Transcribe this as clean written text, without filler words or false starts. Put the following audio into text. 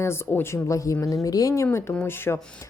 З очень благими наміреннями, тому що